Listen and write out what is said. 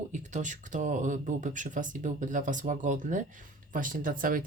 i ktoś, kto byłby przy Was i byłby dla Was łagodny, właśnie dla całej